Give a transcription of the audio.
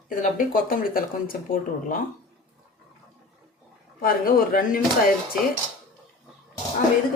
இதில் அப்படியே கொத்தமல்லி தழை கொஞ்சம் போட்டு விடலாம். பாருங்கள், ஒரு 2 நிமிஷம் ஆயிடுச்சு. நம்ம இதுக்கு.